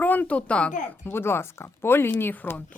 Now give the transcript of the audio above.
Фронту так, будь ласка, по лінії фронту.